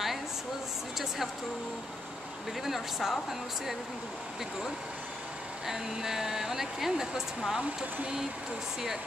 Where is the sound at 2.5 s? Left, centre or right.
Centre.